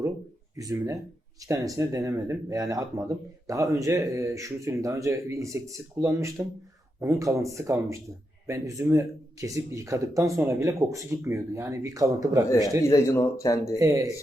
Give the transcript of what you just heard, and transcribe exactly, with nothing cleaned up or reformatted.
Üzümüne. İki tanesine denemedim. Yani atmadım. Daha önce e, şunu söyleyeyim. Daha önce bir insektisit kullanmıştım. Onun kalıntısı kalmıştı. Ben üzümü kesip yıkadıktan sonra bile kokusu gitmiyordu. Yani bir kalıntı bırakmıştı. Evet, ilacın o kendi E,